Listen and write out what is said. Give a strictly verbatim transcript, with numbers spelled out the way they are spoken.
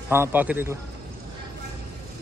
हाँ, पा के देख लो।